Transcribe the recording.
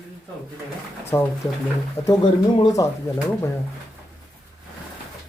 चावत्यात लय. तो गरमीमुळेच आत गेला हो भया.